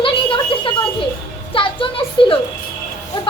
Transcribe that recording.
নিয়ে যাওয়ার চেষ্টা করেছে, চারজন এসেছিল। ওর।